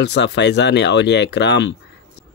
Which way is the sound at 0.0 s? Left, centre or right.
Left.